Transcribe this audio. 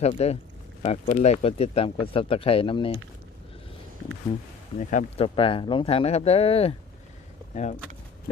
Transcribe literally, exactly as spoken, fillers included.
ครับเด้อฝากกดไลค์กดติดตามกด subscribe นำนี่ อื้อหือนี่ครับตัวปลาลงทางนะครับเด้อ นะครับ